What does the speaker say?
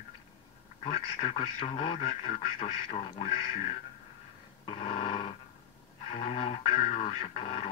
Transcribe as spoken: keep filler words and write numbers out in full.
Let's think of some other things to start with here. Uh, who cares about